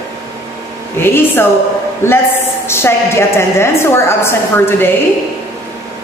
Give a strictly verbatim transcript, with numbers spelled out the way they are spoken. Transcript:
Okay, so let's check the attendance who are absent for today.